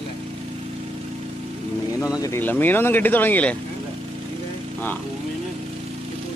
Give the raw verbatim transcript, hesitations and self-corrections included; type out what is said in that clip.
മീനൊന്നും കിട്ടിയില്ല. മീനൊന്നും കിട്ടി തുടങ്ങിയില്ലേ? ആ.